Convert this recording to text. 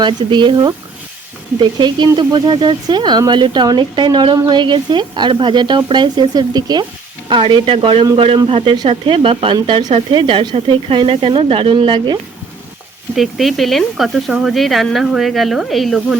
আঁচ দিয়ে হোক। দেখেই কিন্তু বোঝা যাচ্ছে আম আলুটা অনেকটাই নরম হয়ে গেছে আর ভাজাটাও প্রায় শেষের দিকে। আর এটা গরম গরম ভাতের সাথে বা পান্তার সাথে, যার সাথেই খায় না কেন দারুণ লাগে। দেখতেই পেলেন কত সহজেই রান্না হয়ে গেল এই লোভনীয়।